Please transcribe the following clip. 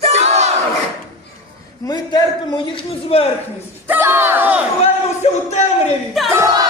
Так! Ми терпимо їхню зверхність. Так! Ховаємося у темряві. Так!